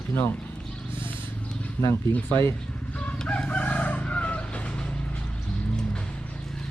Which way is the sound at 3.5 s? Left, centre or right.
Left.